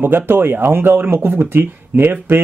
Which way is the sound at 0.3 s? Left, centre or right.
Right.